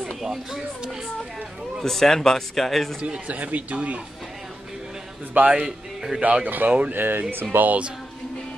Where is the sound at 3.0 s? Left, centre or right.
Right.